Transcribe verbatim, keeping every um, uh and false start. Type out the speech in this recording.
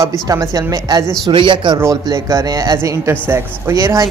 अब इस drama serial में एज ए सुरैया का रोल प्ले कर रहे हैं as a intersex. और ये रहा।